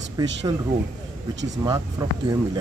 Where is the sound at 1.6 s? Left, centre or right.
Centre.